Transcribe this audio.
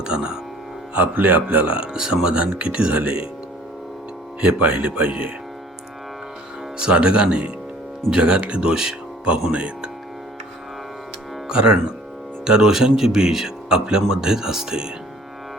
करताना आपले आपल्याला समाधान किती झाले हे पाहिले पाहिजे. साधकाने जगातले दोष पाहू नयेत, कारण त्या दोषांचे बीज आपल्यामध्येच असते.